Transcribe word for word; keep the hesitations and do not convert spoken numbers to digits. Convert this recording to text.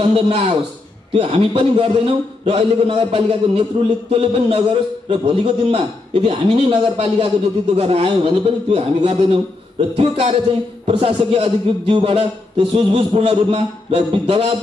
द्वन्द्व नआओस्, त्यो हामी पनि गर्दैनौँ र अहिलेको नगरपालिकाको नेतृत्वले पनि नगरोस् र भोलिको दिनमा यदि हामी नै नगरपालिकाको नेतृत्व गर्न आयौँ भने पनि त्यो हामी गर्दैनौँ। र त्यो कार्य चाहिँ प्रशासकीय अधिकृतज्यूबाट त्यो सुझबुझपूर्ण रूपमा र दबाब।